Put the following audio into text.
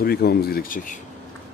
Tabii yıkamamız gerekecek.